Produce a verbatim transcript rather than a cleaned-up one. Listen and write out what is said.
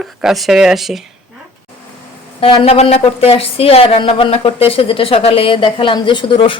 কাজ সেরে আসি। রান্না বান্না করতে আসছি, আর রান্না বান্না করতে এসে যেটা সকালে দেখালাম যে শুধু রসুন।